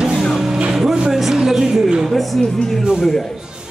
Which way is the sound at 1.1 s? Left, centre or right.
Centre.